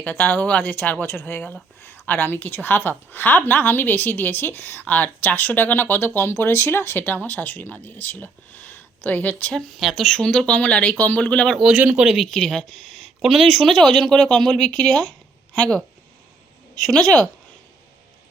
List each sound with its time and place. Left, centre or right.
0.0 s a woman's voice: left
9.6 s speech: centre
11.7 s speech: centre
12.0 s speech: centre
16.8 s speech: centre